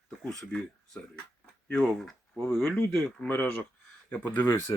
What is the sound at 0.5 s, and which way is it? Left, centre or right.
Speech, left.